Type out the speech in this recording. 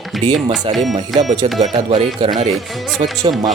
DM मसाले महिला बचत गटाद्वारे करणारे स्वच्छ.